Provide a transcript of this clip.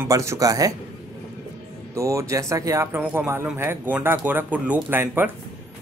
बढ़ चुका है। तो जैसा कि आप लोगों को मालूम है, गोंडा गोरखपुर लूप लाइन पर।